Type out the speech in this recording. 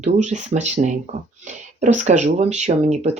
Дуже смачненько. Розкажу вам, що мені потрібно.